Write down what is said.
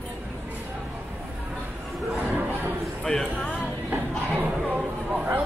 Hiya.